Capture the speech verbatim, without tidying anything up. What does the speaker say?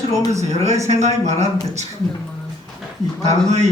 오면서 여러 가지 생각이 많았는데 참 이 당의.